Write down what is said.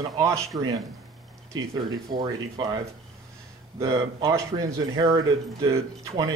An Austrian T-34-85. The Austrians inherited 20